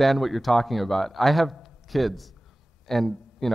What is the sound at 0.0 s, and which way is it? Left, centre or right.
A man's voice, centre.